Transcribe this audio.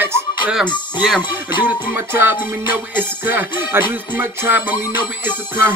Yeah, I do this for my tribe and we know it Issachar. I do this for my tribe and we know it Issachar.